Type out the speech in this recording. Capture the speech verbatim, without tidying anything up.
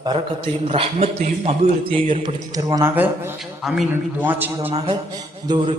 பரக்கத்தையும் ரஹ்மத்தையும் அபிவிருத்தியையும் ஏற்படுத்தி தருவானாக. ஆமீன் என்று துஆ செய்தவனாக இந்த ஒரு.